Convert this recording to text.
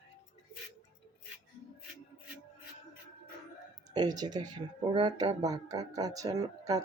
এই যে দেখেন পুরাটা বাঁকা কাঁচা।